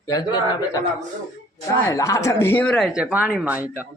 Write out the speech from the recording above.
કાંઈ આ તો બીવરાય છે પાણીમાં અહીં તો.